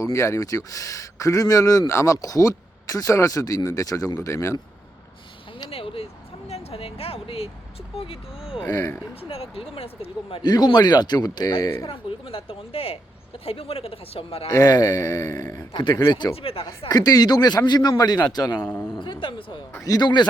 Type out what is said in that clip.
온 게 아니고 지금 그러면은 아마 곧 출산할 수도 있는데 저 정도 되면. 작년에 우리 3년 전인가 우리 축복이도 임신해가 7마리 했었고 7마리. 7마리 낳았죠 그때. 사람 뭐 7마리 낳았던 건데 그 다 입영보냈거든 같이 엄마랑. 예. 그때 다 같이 그랬죠. 한 집에다가 싸. 그때 이 동네 30몇 마리 낳았잖아. 그랬다면서요. 이 동네.